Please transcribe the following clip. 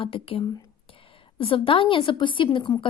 Завдання за посібником.